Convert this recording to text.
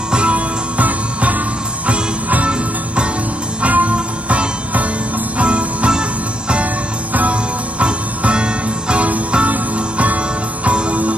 (no speech)